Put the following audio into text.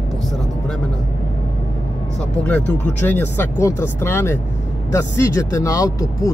Posle radnog vremena. Sad pogledajte uključenje sa kontra strane, da siđete na autoput.